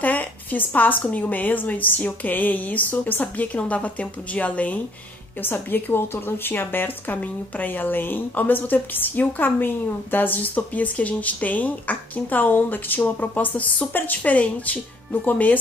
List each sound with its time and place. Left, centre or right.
0.0 s a woman's voice: left
5.4 s speech: left